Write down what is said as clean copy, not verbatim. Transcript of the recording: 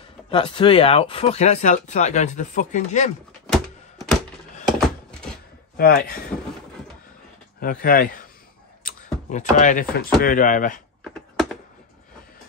That's three out. Fucking, that's like going to the fucking gym. Right. Okay. I'm going to try a different screwdriver.